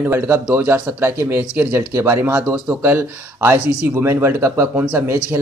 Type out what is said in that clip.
World cup 2017 के match के result के बारे में। हाँ दोस्तों, कल ICC women world cup का कौन सा मैच खेला।